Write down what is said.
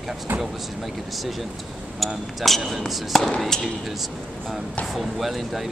Captain's job is to make a decision. Dan Evans is somebody who has performed well in Davis.